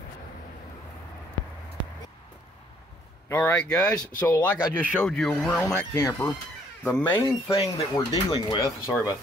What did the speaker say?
All right, guys, so like I just showed you over on that camper, the main thing that we're dealing with, sorry about